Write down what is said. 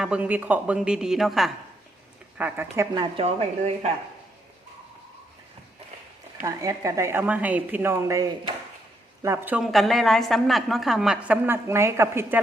เบิงวิเคราะห์เบิงดีๆเนาะค่ะ ค่ะก็แคปหน้าจอไว้เลยค่ะ ค่ะแอดก็ได้เอามาให้พี่น้องได้ รับชมกันหลายๆสำนักเนาะค่ะมักสำนักไหนกับพิจาร